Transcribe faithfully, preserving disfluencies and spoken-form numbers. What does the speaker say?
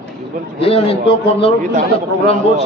Hing hin to khom na ru ta program.